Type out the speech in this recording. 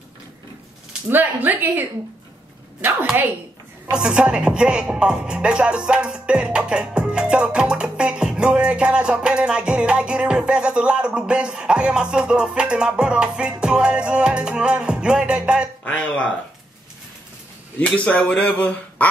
Look at his. Don't hate. 600, yeah. They try to sign me for 30, okay. Tell them come with the 50. New area, can I jump in and I get it? I get it real fast. That's a lot of blue benches. I get my sister a 50, my brother a 50. 200, 200, 200. You ain't that thing. I ain't lie. You can say whatever.